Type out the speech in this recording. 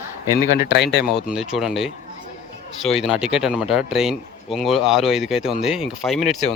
ఎందుకంటే train time అవుతుంది చూడండి. సో ఇది నా టికెట్ అనమాట. ట్రైన్ ఒంగోలు 6:05కి అయితే ఉంది, ఇంకా 5 మినిట్సే ఉంది.